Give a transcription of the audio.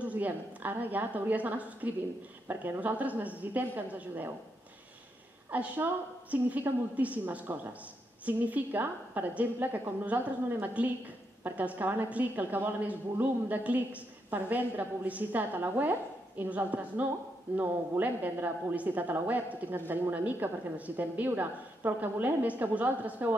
Us diem, ara ja t'hauries d'anar subscrivint, perquè nosaltres necessitem que ens ajudeu. Això significa moltíssimes coses. Significa, per exemple, que com nosaltres no anem a clic, perquè els que van a clic el que volen és volum de clics per vendre publicitat a la web, i nosaltres no volem vendre publicitat a la web, tot i que en tenim una mica perquè necessitem viure, però el que volem és que vosaltres feu